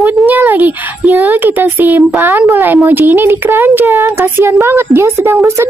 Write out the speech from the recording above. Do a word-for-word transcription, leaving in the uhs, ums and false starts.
Lagi. Yuk kita simpan bola emoji ini di keranjang. Kasihan banget dia sedang bersedih.